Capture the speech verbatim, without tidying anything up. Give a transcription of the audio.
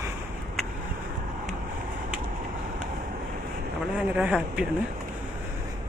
അവൾ ഭയങ്കര ഹാപ്പിയാണ്.